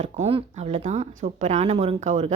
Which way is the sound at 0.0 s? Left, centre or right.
Right.